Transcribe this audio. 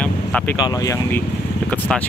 Tapi kalau yang di dekat stasiun